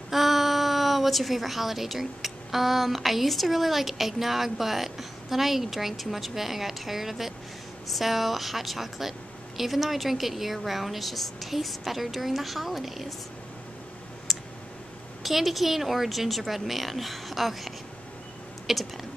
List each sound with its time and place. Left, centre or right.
0.1 s a woman's voice: centre
14.3 s clicking: centre
15.2 s a woman's voice: centre